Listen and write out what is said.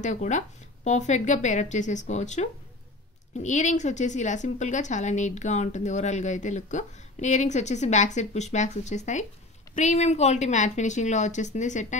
కూడా పర్ఫెక్ట్గా పేరప్ చేసేసుకోవచ్చు. ఇయర్ రింగ్స్ వచ్చేసి ఇలా సింపుల్గా చాలా నీట్గా ఉంటుంది ఓవరాల్గా అయితే look. Ear rings వచ్చేసి back side push backs వచ్చేస్తాయి. Premium quality matte ఫినిషింగ్లో వచ్చేస్తుంది సెట్.